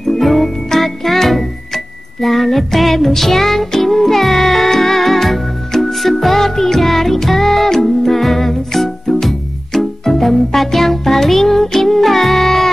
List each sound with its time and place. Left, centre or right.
0.0 s music: centre